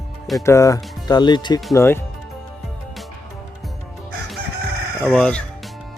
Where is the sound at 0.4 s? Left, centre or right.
Centre.